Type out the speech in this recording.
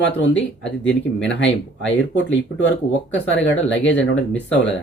మాత్రం ఉంది, అది దీనికి మినహాయింపు. ఆ ఎయిర్పోర్ట్లో ఇప్పటి వరకు ఒక్కసారి కూడా లగేజ్ అనేటువంటి మిస్ అవ్వలేదు.